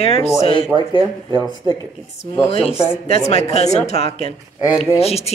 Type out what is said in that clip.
Put a little egg right there. They'll stick it. It's moist. That's my cousin talking. And then she's